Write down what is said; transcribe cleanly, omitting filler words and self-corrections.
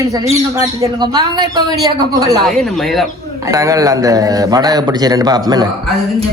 சொல்லி நீங்க பார்த்து சொல்லுங்க. வாங்க இப்ப வீடியோக்கு போகலாம். நம்ம எல்லாம் நாங்கள் அந்த வடை பிடிச்ச ரெண்டு பாப்போம் என்ன? அது.